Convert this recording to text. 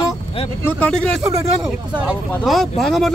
నువ్వు 30 డిగ్రీ వేసినప్పుడు ఎటు బాగా.